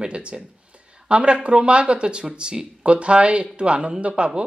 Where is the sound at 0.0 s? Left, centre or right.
Right.